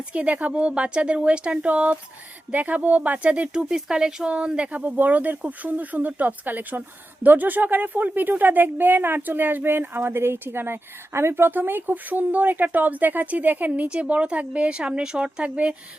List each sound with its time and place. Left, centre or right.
0.1 s speech: centre